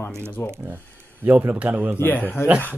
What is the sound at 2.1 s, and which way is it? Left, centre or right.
Speech, left.